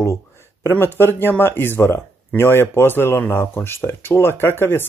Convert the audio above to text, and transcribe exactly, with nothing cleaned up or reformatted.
Prema tvrdnjama izvora, njoj je pozlilo nakon što je čula kakav je.